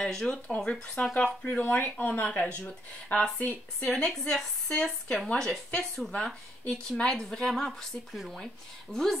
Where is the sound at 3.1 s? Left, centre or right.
Left.